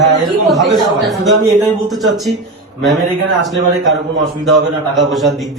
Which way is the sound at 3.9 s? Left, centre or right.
Right.